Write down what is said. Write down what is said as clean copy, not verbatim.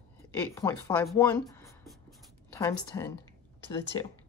8.51 times 10 to the 2.